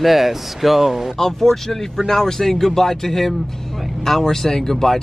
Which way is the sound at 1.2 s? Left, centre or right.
Centre.